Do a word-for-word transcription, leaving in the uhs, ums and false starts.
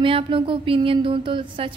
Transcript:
मैं आप लोगों को ओपिनियन दूँ तो सच।